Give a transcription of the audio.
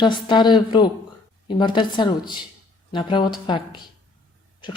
Stary wróg i morderca ludzi nabrał odwagi.